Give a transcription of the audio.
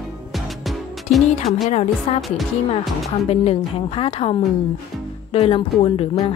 ที่นี่ทำให้เราได้ทราบถึงที่มาของความเป็นหนึ่งแห่งผ้าทอมือ โดยลำพูนหรือเมือง